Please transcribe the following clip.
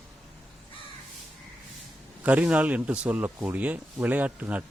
கரிநாள் என்று சொல்லக்கூடிய விளையாட்டு.